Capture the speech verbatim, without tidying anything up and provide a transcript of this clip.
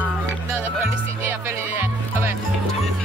No, no, Felicity, yeah, Felicity, yeah. Vabbè.